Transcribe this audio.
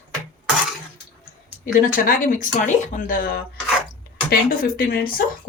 ಇದನ್ನು ಚೆನ್ನಾಗಿ ಮಿಕ್ಸ್ ಮಾಡಿ ಒಂದು 10 to 15 minutes.